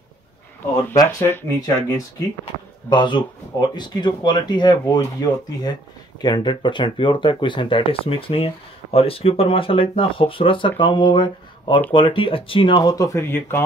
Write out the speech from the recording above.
और back side नीचे आ गई इसकी बाजू। और इसकी जो क्वालिटी है वो ये होती है कि 100% प्योर होता है, कोई सिंथेटिक्स मिक्स नहीं है। और इसके ऊपर माशाल्लाह इतना खूबसूरत सा काम हुआ है और क्वालिटी अच्छी ना हो तो फिर ये काम।